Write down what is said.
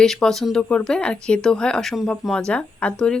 বেশ পছন্দ করবে আর খেতেও হয় অসম্ভব মজা। আর তৈরি।